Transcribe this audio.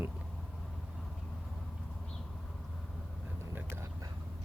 บรรยากาศ